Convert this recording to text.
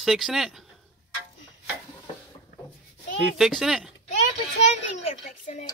Fixing it? Are you fixing it? They're pretending they're fixing it.